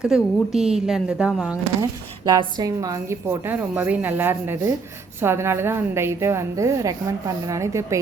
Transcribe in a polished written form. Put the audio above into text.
இது ஊட்டியிலேருந்து தான் வாங்கினேன். லாஸ்ட் டைம் வாங்கி போட்டேன், ரொம்பவே நல்லா இருந்தது. ஸோ அதனால தான் அந்த இதை வந்து ரெக்கமெண்ட் பண்ணுறேன். இது.